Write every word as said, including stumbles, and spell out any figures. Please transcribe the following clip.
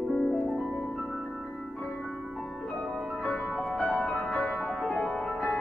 (no speech)